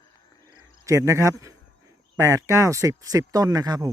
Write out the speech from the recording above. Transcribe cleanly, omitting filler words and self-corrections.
7นะครับ8 9 10 10 ต้นนะครับผม